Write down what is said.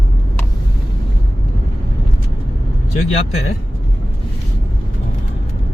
저기 앞에.